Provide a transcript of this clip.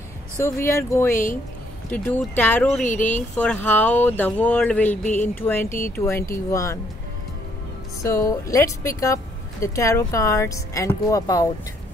So we are going to do tarot reading for how the world will be in 2021. So let's pick up the tarot cards and go about.